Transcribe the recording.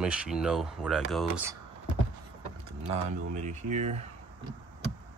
Make sure you know where that goes. The 9mm here.